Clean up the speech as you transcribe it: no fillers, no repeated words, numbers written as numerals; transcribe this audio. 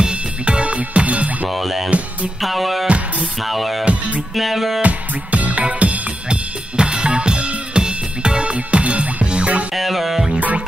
More than power, power, never, ever.